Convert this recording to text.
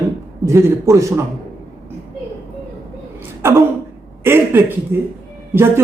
ধীরে ধীরে পড়ে শোনাব। এবং এর প্রেক্ষিতে জাতীয়